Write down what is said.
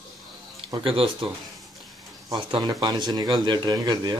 Okay दोस्तों, pasta हमने पानी से निकाल दिया, ड्रेन कर दिया।